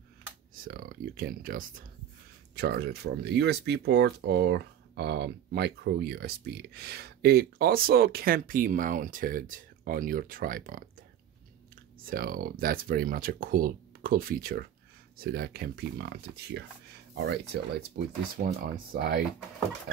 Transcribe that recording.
So you can just charge it from the USB port or micro USB. It also can be mounted on your tripod. So that's very much a cool feature. So that can be mounted here. All right, so let's put this one on side.